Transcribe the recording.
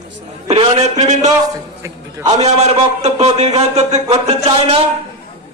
প্রিয় নেতৃবৃন্দ, আমি আমার বক্তব্য দীর্ঘায়িত করতে চাই না।